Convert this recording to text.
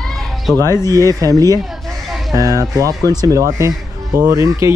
तो गाइज़ ये फैमिली है, तो आपको इनसे मिलवाते हैं और इनके।